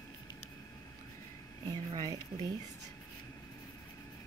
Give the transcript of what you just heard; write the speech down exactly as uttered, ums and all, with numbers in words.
And write least.